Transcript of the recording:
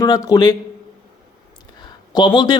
কোলে, কমলদের।